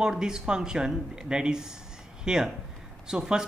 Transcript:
About this function that is here. So first